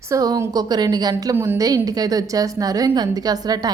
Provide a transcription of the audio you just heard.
So ఇంకొక 2 గంటల ముందే ఇంటికైతే వచ్చేస్తున్నారు. ఇంక అందుకే అసలు.